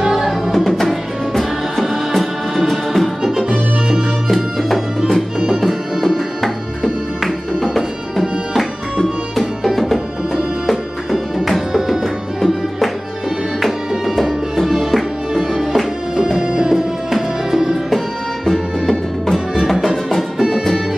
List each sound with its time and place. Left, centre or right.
0.7 s music: centre
4.6 s music: centre
11.3 s music: centre
12.4 s music: centre
16.3 s music: centre
17.8 s music: centre